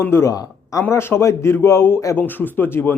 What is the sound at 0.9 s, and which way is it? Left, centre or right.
A man's voice, left.